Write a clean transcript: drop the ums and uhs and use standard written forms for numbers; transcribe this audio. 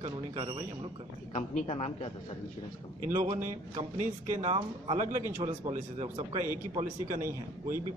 कानूनी कार्रवाई हम लोग कर रहे हैं। कंपनी का नाम क्या था sir, insurance company? इन लोगों ने कंपनीज के नाम अलग अलग इंश्योरेंस पॉलिसीज है, सबका एक ही पॉलिसी का नहीं है। कोई भी।